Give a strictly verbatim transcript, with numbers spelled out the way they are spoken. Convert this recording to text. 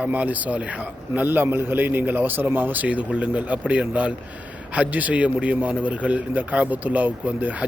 அமாலி சாலிஹா, நல்ல அமல்களை நீங்கள் அவசரமாக செய்து கொள்ளுங்கள். அப்படி என்றால் ஹஜ்ஜு செய்ய முடியுமானவர்கள் இந்த காபத்துல்லாவுக்கு வந்து ஹஜ்.